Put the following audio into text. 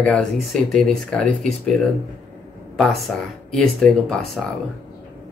Devagarzinho, sentei na escada e fiquei esperando passar. E esse trem não passava.